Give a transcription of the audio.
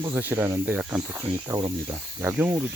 버섯이라는데 약간 독성이 있다고 합니다. 약용으로도.